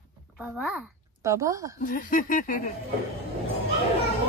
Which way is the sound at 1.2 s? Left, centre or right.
Centre.